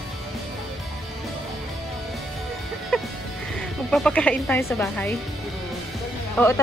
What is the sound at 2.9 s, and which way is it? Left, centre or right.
Music, centre.